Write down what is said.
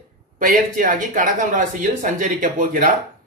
பெயர்ச்சியாகி கடகம் ராசியில் சஞ்சரிக்க போகிறார்.